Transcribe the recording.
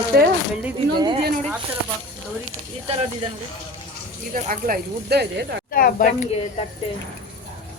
ಇನ್ನೊಂದಿದೆಯಾ ನೋಡಿ, ಈ ಥರದ್ದಿದೆ ನೋಡಿ. ಇದು ಅಗಲ, ಇದು ಉದ್ದ ಇದೆ. ಬಂಗೆ ತಟ್ಟೆ.